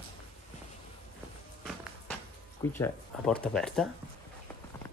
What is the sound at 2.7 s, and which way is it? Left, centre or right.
Speech, centre.